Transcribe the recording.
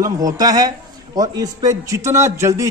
होता है और इस पे जितना जल्दी।